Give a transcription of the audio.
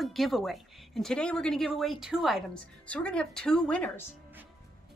Giveaway. And today we're going to give away two items. So we're going to have two winners.